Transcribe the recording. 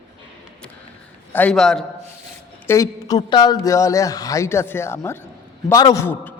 এইবার এই টোটাল দেওয়ালে হাইট আছে আমার 12 ফুট।